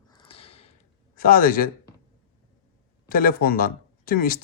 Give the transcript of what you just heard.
Sadece telefondan tüm